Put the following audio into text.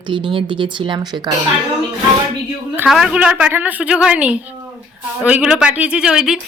ক্লিনিংয়ের দিকে ছিলাম সে কারণে। খাবারগুলো আর পাঠানোর সুযোগ হয়নি, ওইগুলো পাঠিয়েছি যে ওই দিন।